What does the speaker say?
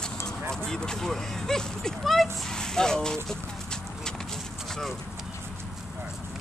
Off either foot. What? Uh-oh. So.